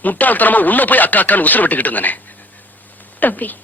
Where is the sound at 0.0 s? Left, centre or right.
Left.